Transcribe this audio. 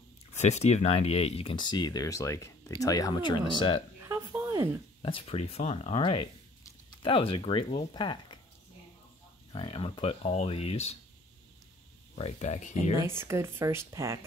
50 of 98. You can see there's like, they tell you how much are in the set. How fun. That's pretty fun. All right. That was a great little pack. All right, I'm going to put all these right back here. A nice, good first pack.